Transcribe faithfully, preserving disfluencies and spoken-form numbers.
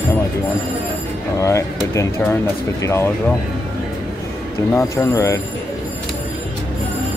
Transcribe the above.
That might be one. All right, but didn't turn. That's fifty dollars though. Did not turn red.